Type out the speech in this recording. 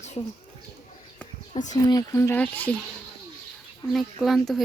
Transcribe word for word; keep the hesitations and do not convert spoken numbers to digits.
আচ্ছা, আমি এখন রাখি, অনেক ক্লান্ত হয়ে।